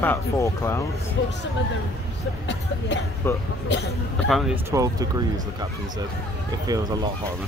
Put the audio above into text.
About 4 clouds. But apparently it's 12 degrees, the captain said. It feels a lot hotter than